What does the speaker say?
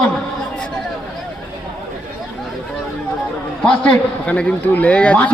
ওখানে কিন্তু লেগে গেছে।